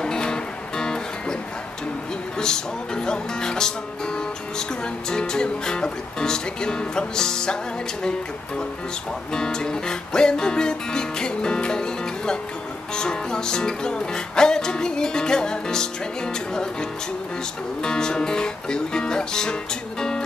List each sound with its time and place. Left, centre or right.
0.0 s music: centre
2.3 s music: centre
17.8 s music: centre